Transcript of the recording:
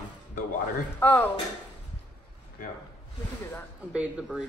The water. Oh. Yeah. We can do that. Bathe the burrito.